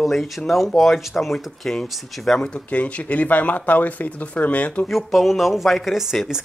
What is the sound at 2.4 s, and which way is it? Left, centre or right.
Speech, left.